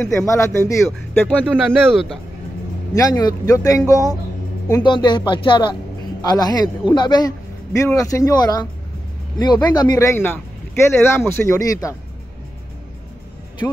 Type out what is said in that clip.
Mal atendido. Te cuento una anécdota. Ñaño, yo tengo un don de despachar a la gente. Una vez vino una señora, le digo, venga mi reina, ¿qué le damos, señorita?